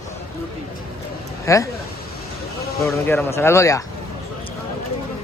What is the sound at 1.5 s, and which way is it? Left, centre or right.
Speech, centre.